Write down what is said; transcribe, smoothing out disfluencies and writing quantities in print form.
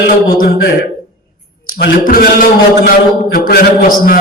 పోతుంటే వాళ్ళు ఎప్పుడు వెళ్ళలో పోతున్నారు, ఎప్పుడు వెనక్కి వస్తున్నారు.